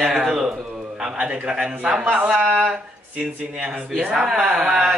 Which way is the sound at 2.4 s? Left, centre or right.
Right.